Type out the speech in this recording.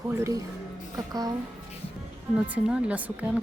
Кольорі какао. Но ціна для сукенки.